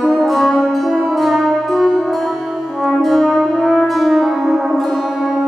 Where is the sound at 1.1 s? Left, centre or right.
Centre.